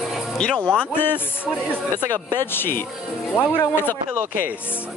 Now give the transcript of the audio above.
You don't want this? What is this? It's like a bed sheet. Why would I want It's a pillowcase.